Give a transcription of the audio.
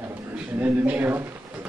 And then the mayor.